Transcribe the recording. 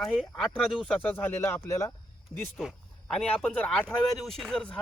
आहे 18 दिवसाचा झालेला आपल्याला दिसतो. आणि आपण जर 18व्या दिवशी जर झाड